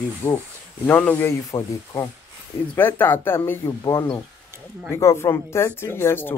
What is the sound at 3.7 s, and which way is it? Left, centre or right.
Speech, left.